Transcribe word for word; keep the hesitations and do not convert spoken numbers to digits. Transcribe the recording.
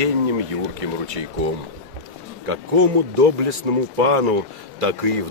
Весенним юрким ручейком. Какому доблестному пану так и в